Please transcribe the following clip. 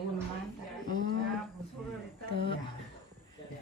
Oh. Tu.